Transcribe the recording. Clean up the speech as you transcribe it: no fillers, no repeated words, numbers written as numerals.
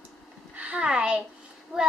Hi. Well,